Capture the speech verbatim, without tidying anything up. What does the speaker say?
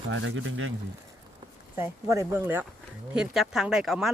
สายใดคือแดงๆสิ ใส่ว่าได้เบิ่งแล้ว เห็นจับทางใดก็เอามา